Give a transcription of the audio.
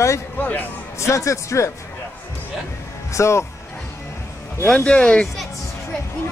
Right? Yes. Sunset Strip. Yes. Yeah. So, one day. Sunset Strip. You know.